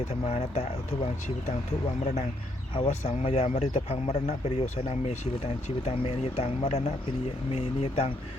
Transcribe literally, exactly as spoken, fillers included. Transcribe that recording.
ธรรมานัตตาอุทวังชีวิตังทุวังมรณังอวสังมายามริตพังมรณะปริโยสนังเมชีวิตังชีวิตังเมนิยตังมรณะปิเมนิยตัง